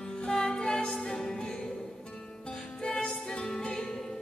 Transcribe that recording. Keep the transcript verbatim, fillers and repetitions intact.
My destiny, destiny.